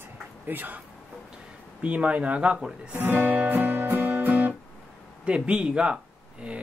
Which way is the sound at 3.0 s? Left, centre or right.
Right.